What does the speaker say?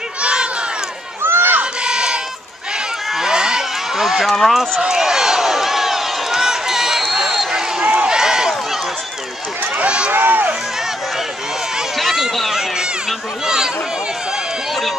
Go, John Ross. Tackled by number 1, Gordon.